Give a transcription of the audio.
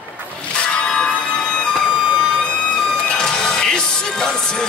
一死万戦。